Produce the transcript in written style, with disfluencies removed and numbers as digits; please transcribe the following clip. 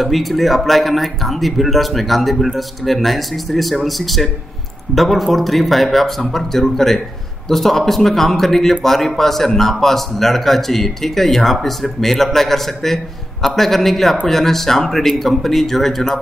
सभी के लिए अप्लाई करना है गांधी बिल्डर्स में। गांधी बिल्डर्स के लिए 9637684435 पे आप संपर्क जरूर करें। दोस्तों ऑफिस में काम करने के लिए 12वीं पास या नापास लड़का चाहिए, ठीक है। यहाँ पे सिर्फ मेल अप्लाई कर सकते हैं। अप्लाई करने के लिए आपको जाना है श्याम ट्रेडिंग कंपनी जो है जूना।